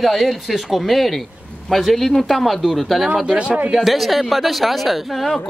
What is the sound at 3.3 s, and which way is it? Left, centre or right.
Speech, right.